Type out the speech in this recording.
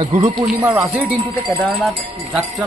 গুৰু পূৰ্ণিমাৰ আজিৰ দিনটোতে কেদাৰনাথ যাত্ৰা।